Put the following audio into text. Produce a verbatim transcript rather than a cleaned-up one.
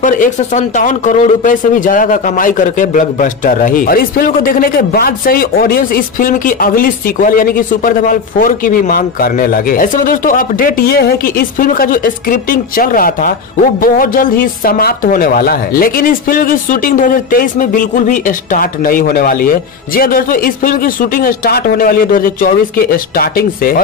पर एक सौ सत्तावन करोड़ रुपए से भी ज्यादा का कमाई करके ब्लॉकबस्टर रही। और इस फिल्म को देखने के बाद से ही ऑडियंस इस फिल्म की अगली सीक्वल यानी कि सुपर धमाल फोर की भी मांग करने लगे। ऐसे में दोस्तों अपडेट ये है कि इस फिल्म का जो स्क्रिप्टिंग चल रहा था वो बहुत जल्द ही समाप्त होने वाला है, लेकिन इस फिल्म की शूटिंग दो हज़ार तेईस में बिल्कुल भी स्टार्ट नहीं होने वाली है। जी हाँ दोस्तों, इस फिल्म की शूटिंग स्टार्ट होने वाली है दो हज़ार चौबीस के स्टार्टिंग से।